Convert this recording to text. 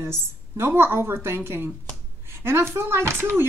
No more overthinking. And I feel like, too,